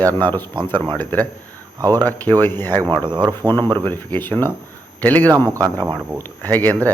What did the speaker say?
ಯಾರನ್ನಾರು sponsor ಮಾಡಿದರೆ ಅವರ KYC ಹೇಗೆ ಮಾಡೋದು, ಅವರ phone number verification Telegram ಮುಖಾಂತರ ಮಾಡ್ಬೋದು. ಹೇಗೆ ಅಂದರೆ.